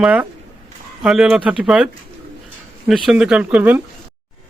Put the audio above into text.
মায়া আলিয়ালা 35, নিঃসন্দেহে কালেক্ট করবেন।